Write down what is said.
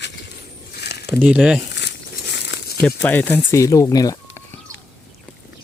พอดีเลย เก็บไปทั้งสี่ลูกนี่แหละ